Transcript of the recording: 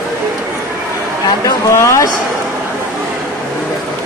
Ngantuk, Bos.